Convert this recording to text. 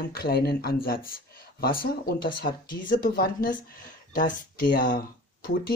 Kleinen Ansatz Wasser und das hat diese Bewandtnis, dass der Putty